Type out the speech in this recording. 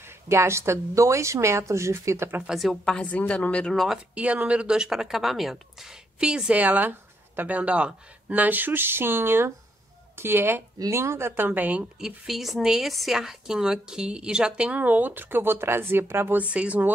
Gasta 2 metros de fita para fazer o parzinho da número 9 e a número 2 para acabamento. Fiz ela, tá vendo, ó, na xuxinha, que é linda também, e fiz nesse arquinho aqui, e já tem um outro que eu vou trazer para vocês, um